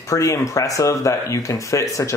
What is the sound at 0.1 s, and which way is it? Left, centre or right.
Speech, left.